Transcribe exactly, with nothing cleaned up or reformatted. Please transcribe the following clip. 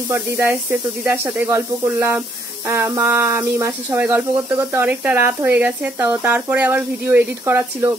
পর দিদা এসছে, তো দিদার সাথে গল্প করলাম, মা আমি মাসি সবাই গল্প করতে করতে অনেকটা রাত হয়ে গেছে। তো তারপরে আবার ভিডিও এডিট করা ছিল।